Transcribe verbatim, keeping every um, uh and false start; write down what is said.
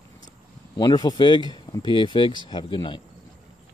Wonderful Fig. I'm P A Figs. Have a good night.